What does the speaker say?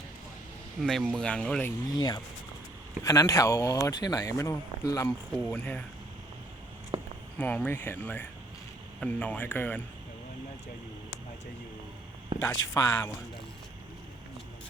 ในเมืองก็เลยเงียบ อันนั้นแถวที่ไหนไม่รู้ลำพูนใช่ไหมมองไม่เห็นเลย มันน้อยเกิน แต่ว่าน่าจะอยู่อาจจะอยู่ ดัชฟาร์ม ดัง